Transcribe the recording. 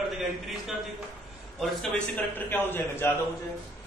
कर देगा, इंक्रीज कर देगा, और इसका बेसिक करेक्टर क्या हो जाएगा, ज्यादा हो जाएगा।